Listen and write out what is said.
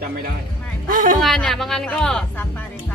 จำไม่ได้ บางอันเนี่ยบางอันก็